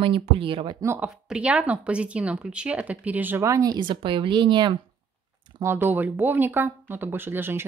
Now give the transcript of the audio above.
Манипулировать. Ну, а в приятном, в позитивном ключе это переживание из-за появления молодого любовника, ну, это больше для женщин.